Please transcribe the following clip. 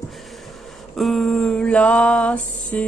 Là, c'est...